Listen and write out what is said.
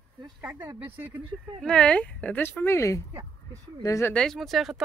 Dus kijk, daar ben ik zeker niet zo ver. Nee, dat is familie. Ja, is familie. Dus deze moet zeggen.